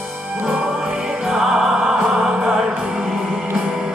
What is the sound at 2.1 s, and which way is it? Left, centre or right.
Mantra, centre.